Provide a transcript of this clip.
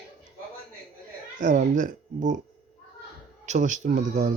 Herhalde bu çalıştırmadı galiba.